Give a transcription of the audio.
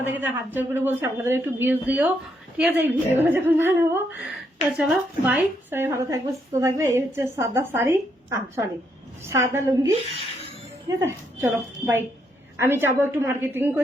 কাছে হাত জোর করে বলছি, আপনাদের একটু ভিউজ দিও, ঠিক আছে? এই ভিডিওগুলো যখন বানাবো। তো চলো বাই, সবাই ভালো থাকবে, সুস্থ থাকবে। এই হচ্ছে সাদা শাড়ি, সরি সাদা লুঙ্গি, ঠিক আছে? চলো বাই, আমি যাবো একটু মার্কেটিং।